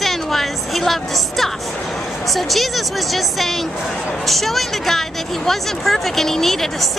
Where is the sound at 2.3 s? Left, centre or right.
Centre.